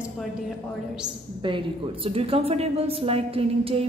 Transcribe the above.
As per their orders. Very good. So do you comfortable like cleaning tables?